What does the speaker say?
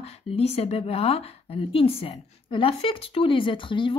اللي سببها الإنسان. Elle affecte tous les êtres vivants.